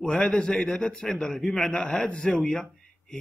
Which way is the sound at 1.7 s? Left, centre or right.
Left.